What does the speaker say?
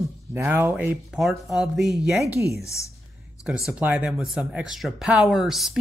Now a part of the Yankees. It's going to supply them with some extra power, speed.